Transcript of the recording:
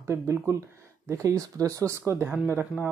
पे बिल्कुल देखिए इस प्रोसेस को ध्यान में रखना।